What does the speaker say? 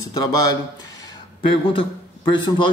Trabalho. Pergunta percentual.